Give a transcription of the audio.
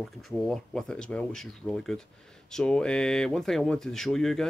controller with it as well, which is really good. So one thing I wanted to show you guys.